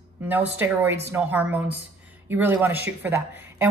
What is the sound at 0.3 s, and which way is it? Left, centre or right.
Speech, centre.